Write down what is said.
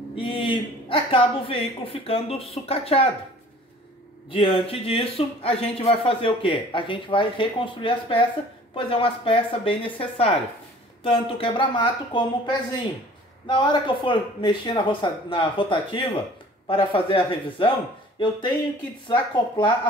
E acaba o veículo ficando sucateado. Diante disso, a gente vai fazer o quê? A gente vai reconstruir as peças, pois é umas peças bem necessárias, tanto o quebra-mato como o pezinho. Na hora que eu for mexer na rotativa para fazer a revisão, eu tenho que desacoplar a